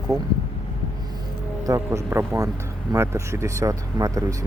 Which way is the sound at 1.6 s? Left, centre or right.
Right.